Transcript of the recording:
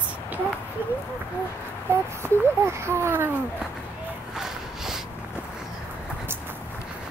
Let's see a house.